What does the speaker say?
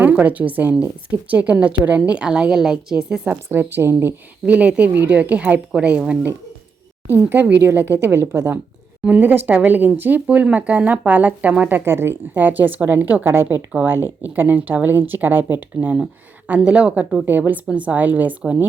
మీరు కూడా చూసేయండి, స్కిప్ చేయకుండా చూడండి. అలాగే లైక్ చేసి సబ్స్క్రైబ్ చేయండి. వీలైతే వీడియోకి హైప్ కూడా ఇవ్వండి. ఇంకా వీడియోలోకి అయితే వెళ్ళిపోదాం. ముందుగా స్టవ్ వెలిగించి పూల్ మకానా పాలక్ టమాటా కర్రీ తయారు చేసుకోవడానికి ఒక కడాయి పెట్టుకోవాలి. ఇక్కడ నేను స్టవ్ వెలిగించి కడాయి పెట్టుకున్నాను. అందులో ఒక 2 టేబుల్ స్పూన్స్ ఆయిల్ వేసుకొని.